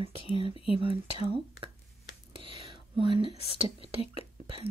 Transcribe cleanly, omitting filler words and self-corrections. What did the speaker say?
Can of Avon talc, one Styptic.